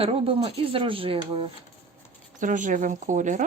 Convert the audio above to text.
Робимо і з рожевим кольором.